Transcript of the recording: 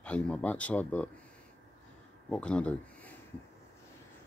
Pain in my backside, but what can I do?